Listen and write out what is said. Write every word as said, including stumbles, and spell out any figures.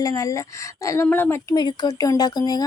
നല്ല നമ്മൾ മറ്റ് മെഴുക്കുപുരട്ടി ഉണ്ടാക്കുന്നതിനേക്കാൾ.